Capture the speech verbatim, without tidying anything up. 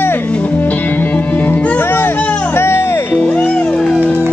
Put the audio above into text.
Hey! Hey!